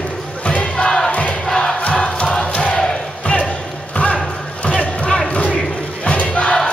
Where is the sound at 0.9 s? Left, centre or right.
Centre.